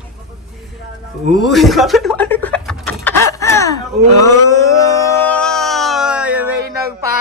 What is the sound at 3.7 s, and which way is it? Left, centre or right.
Speech, left.